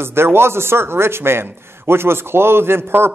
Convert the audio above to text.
There was a certain rich man which was clothed in purple.